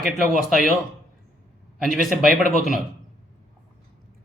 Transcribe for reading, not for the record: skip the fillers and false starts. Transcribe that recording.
మార్కెట్లోకి వస్తాయో అని చెప్పేసి భయపడిపోతున్నారు.